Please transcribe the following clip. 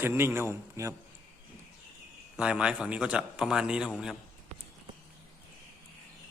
Training นะผมนี่ครับ ลายไม้ฝั่งนี้ก็จะประมาณนี้นะผมครับ